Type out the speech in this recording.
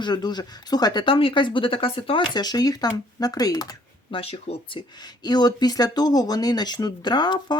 Дуже. Слухайте, там якась буде така ситуація, що їх там накриють, наші хлопці. І от після того вони почнуть драпати.